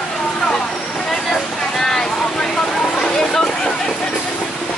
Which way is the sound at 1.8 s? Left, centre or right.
Centre.